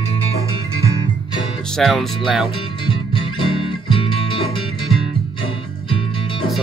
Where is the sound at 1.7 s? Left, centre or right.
Centre.